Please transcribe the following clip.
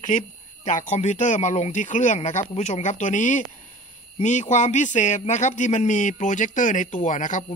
คลิปจากคอมพิวเตอร์มาลงที่เครื่องนะครับคุณผู้ชมครับตัวนี้ มีความพิเศษนะครับที่มันมีโปรเจคเตอร์ในตัวนะครับ